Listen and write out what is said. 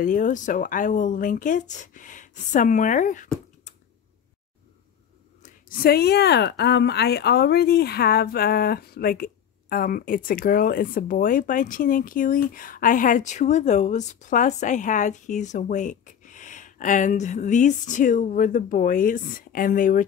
Video, so I will link it somewhere. So yeah, I already have It's a Girl, It's a Boy by Tina Keeley. I had two of those, plus I had He's Awake. And these two were the boys, and they were